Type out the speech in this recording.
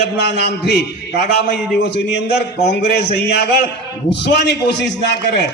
ભાજપના નામથી આગામી દિવસોની અંદર કોંગ્રેસ અહીંયા આગળ ઘૂસવાની કોશિશ ના કરે.